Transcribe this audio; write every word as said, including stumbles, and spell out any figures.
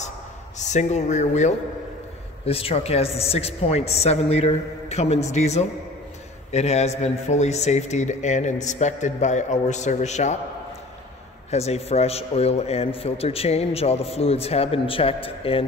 Single rear wheel. This truck has the six point seven liter Cummins diesel. It has been fully safetied and inspected by our service shop. Has a fresh oil and filter change. All the fluids have been checked and